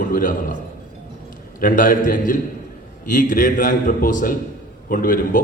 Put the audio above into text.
കൊണ്ടുവരിക എന്നുള്ളതാണ്. 2005-ൽ ഈ grade rank proposal കൊണ്ടുവരുമ്പോൾ.